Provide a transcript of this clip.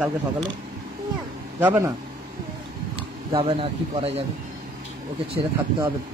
কালকে সকালে? যাবে না? যাবে না, কি করা যাবে, ওকে ছেড়ে থাকতে হবে।